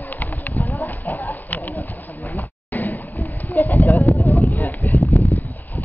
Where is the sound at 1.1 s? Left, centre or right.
Left.